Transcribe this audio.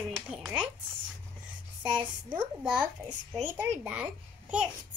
Parents says no love is greater than parents.